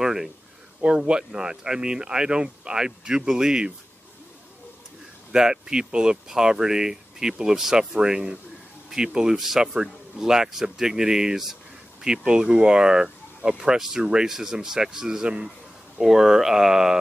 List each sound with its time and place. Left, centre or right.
0.0 s a sound: centre
0.8 s speech: centre
5.3 s speech: centre